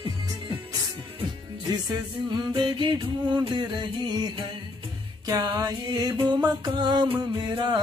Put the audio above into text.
जिसे जिंदगी ढूंढ रही है, क्या ये वो मकाम मेरा।